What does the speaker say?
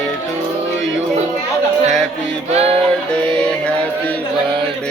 To you. Happy birthday, happy birthday.